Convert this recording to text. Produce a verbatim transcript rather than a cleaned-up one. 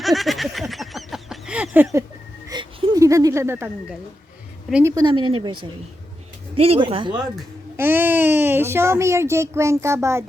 Hindi na nila natanggal. Pero hindi po namin anniversary. Liligo ka? Wag. Eh, show me your Jake Cuenca body.